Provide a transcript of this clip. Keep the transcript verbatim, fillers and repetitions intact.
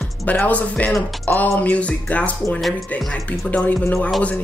But I was a fan of all music, gospel and everything. Like, people don't even know I was an